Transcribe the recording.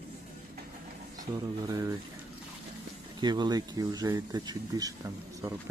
40 гривень. Такі великі вже йде чуть більше, там 45.